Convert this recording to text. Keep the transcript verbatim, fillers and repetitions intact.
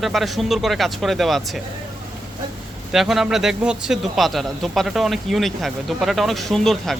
পারে সুন্দর করে কাজ করে দেওয়া আছে। তো এখন আমরা দেখবো হচ্ছে দোপাটাটা। দোপাটাটা অনেক ইউনিক থাকবে, দোপাটাটা অনেক সুন্দর থাকবে।